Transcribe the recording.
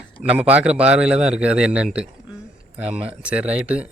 நம்ம பார்க்குற பார்வையில் தான் இருக்குது அது என்னன்ட்டு. ஆமாம், சரி ரைட்டு.